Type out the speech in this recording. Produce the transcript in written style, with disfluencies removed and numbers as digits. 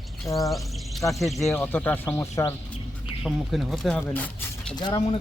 কাছে যে অতটা সমস্যার সম্মুখীন হতে হবে না। যারা মনে